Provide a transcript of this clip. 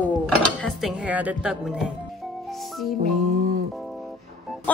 Testing 해야 됐다구네. 심해.